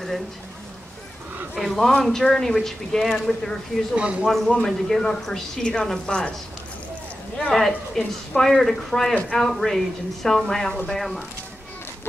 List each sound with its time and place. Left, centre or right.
1.6 s speech: centre
3.9 s speech: centre
4.3 s a woman's voice: centre
7.3 s a woman's voice: centre